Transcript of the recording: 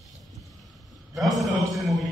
Grâce à la Bruxelles.